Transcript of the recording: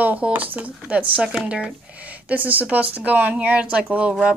Little holes that suck in dirt. This is supposed to go on here. It's like a little rubber.